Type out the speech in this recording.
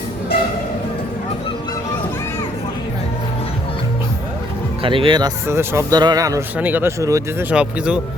খারিবের আস্তে আস্তে সব ধরনের আনুষ্ঠানিকতা শুরু হইতেছে, সব কিছু।